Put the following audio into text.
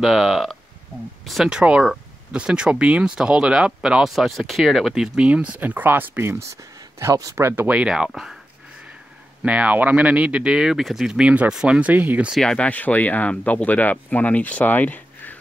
The central beams to hold it up, but also I secured it with these beams and cross beams to help spread the weight out. Now, what I'm going to need to do, because these beams are flimsy, you can see I've actually doubled it up, one on each side.